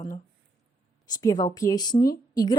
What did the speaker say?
Śpiewał pieśni i grał.